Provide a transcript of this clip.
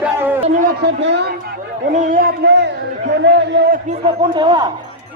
लक्षात ठेवा, कोणीही आपले सोने व्यवस्थित जपून ठेवा.